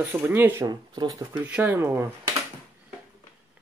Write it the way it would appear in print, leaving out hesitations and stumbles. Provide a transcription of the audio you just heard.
Особо нечем, просто включаем его.